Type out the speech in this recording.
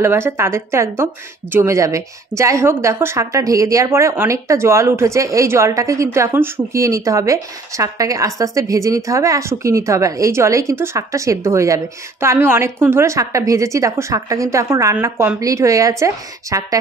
ভালোবাসে তাদের তো একদম জমে যাবে। যাই হোক, দেখো শাকটা ঢেকে দেওয়ার পরে অনেকটা জল উঠেছে, এই জলটাকে কিন্তু এখন শুকিয়ে নিতে হবে। শাকটাকে আস্তে আস্তে ভেজে নিতে হবে আর শুকিয়ে নিতে হবে, আর এই জলেই কিন্তু শাকটা সেদ্ধ হয়ে যাবে। তো আমি অনেকক্ষণ ধরে শাকটা ভেজেছি, দেখো শাকটা কিন্তু এখন রান্না কমপ্লিট হয়ে গেছে। শাকটা।